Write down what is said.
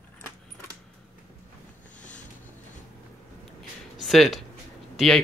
Sid, DA.